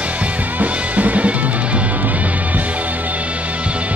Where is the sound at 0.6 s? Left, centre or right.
Right.